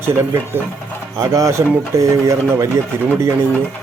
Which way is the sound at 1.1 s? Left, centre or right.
Right.